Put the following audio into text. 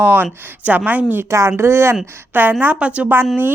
อน จะไม่มีการเลื่อน แต่ณปัจจุบันนี้